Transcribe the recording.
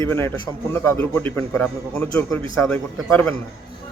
দিবে না, এটা সম্পূর্ণ তাদের উপর ডিপেন্ড করে। আপনি কখনো জোর করে ভিসা আদায় করতে পারবেন না।